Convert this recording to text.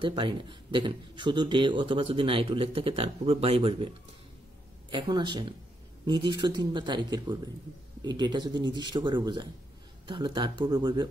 পারি না। দেখেন, শুধু ডে অথবা যদি নাইট উল্লেখ থাকে, তার পূর্বে বাই বসবে। এখন আসেন নির্দিষ্ট দিন বা তারিখের পূর্বে। এই ডেটা যদি নির্দিষ্ট করে বোঝায়, তাহলে তার পূর্বে বসবে।